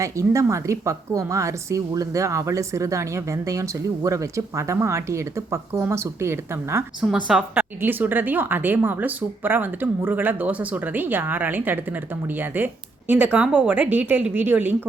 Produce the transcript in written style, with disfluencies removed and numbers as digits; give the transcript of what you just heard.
இந்த மாதிரி பக்குவமாக அரிசி, உளுந்து, அவல், சிறுதானியம், வெந்தயம்னு சொல்லி ஊற வச்சு பதமாக ஆட்டி எடுத்து பக்குவமாக சுட்டு எடுத்தோம்னா சும்மா சாஃப்டாக இட்லி சுடுறதையும் அதே மாவில் சூப்பராக வந்துட்டு முருகலாக தோசை சுடுறதையும் யாராலையும் தடுத்து நிறுத்த முடியாது. இந்த காம்போவோட detailed video link.